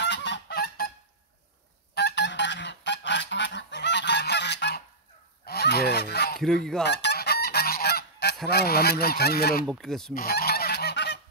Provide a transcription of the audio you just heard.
예, 기러기가 사랑을 나누는 장면을 목격했습니다.